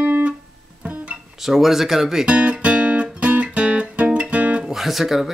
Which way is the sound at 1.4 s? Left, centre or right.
Centre.